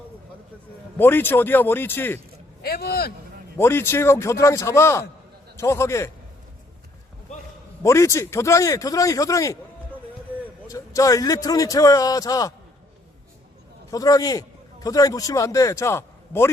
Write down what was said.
머리 위치 어디야, 머리 위치. 1분. 머리 위치하고 겨드랑이 잡아. 정확하게. 머리 위치, 겨드랑이, 겨드랑이, 겨드랑이. 자, electronic chair야. 자, 겨드랑이, 겨드랑이 놓치면 안 돼. 자, 머리.